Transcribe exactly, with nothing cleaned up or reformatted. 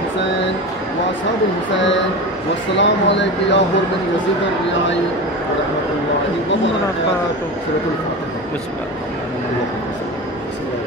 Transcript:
Hussain व अस्हाबुल हुसैन वस्सलामु अलैका या हुर बिन यज़ीद ar-Riyahi व रहमतुल्लाहि व बरकातुहू। सूरतुल फातिहा। बिस्मिल्लाह।